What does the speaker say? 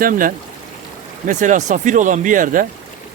Yöntemle mesela safir olan bir yerde.